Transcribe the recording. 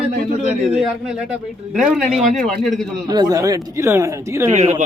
தூத்துக்குடி வண்டி ஏற்கனவே லேட்டா போயிட்டு இருக்கு. டிரைவர் நீங்க வண்டி எடுக்க சொல்லுங்க. இல்லை sir, ticket ticket.